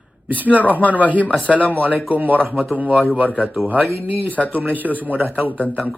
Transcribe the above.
Bismillahirrahmanirrahim. Assalamualaikum warahmatullahi wabarakatuh. Hari ini satu Malaysia semua dah tahu tentang